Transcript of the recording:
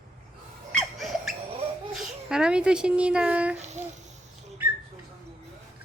가람이도 신이 나.